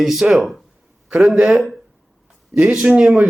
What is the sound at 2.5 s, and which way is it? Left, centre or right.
Speech, right.